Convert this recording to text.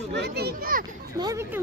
मैं भी।